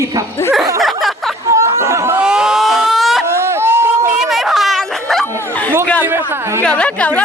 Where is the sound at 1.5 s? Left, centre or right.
Right.